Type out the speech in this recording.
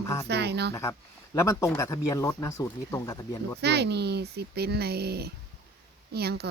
ภาษณ์ดู ลูกชายเนาะ นะครับ แล้วมันตรงกับทะเบียนรถนะ สูตรนี้ตรงกับทะเบียนรถด้วย ลูกชายนี่สิเป็นไอ้อิหยังก็